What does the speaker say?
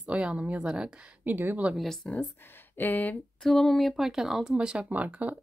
Oya Hanım yazarak videoyu bulabilirsiniz. Tığlamamı yaparken Altınbaşak marka.